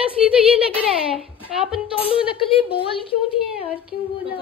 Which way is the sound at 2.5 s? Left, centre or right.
Centre.